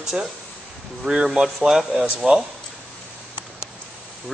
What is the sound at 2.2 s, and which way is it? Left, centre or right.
Speech, right.